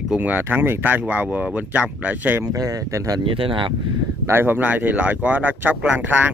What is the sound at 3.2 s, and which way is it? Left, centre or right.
Speech, right.